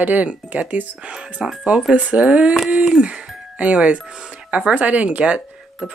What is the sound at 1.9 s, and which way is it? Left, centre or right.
Speech, right.